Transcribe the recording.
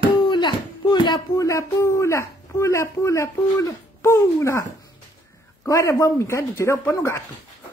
Pula, pula, pula, pula, pula, pula, pula, pula. Agora vamos brincar de tirar o pau no gato.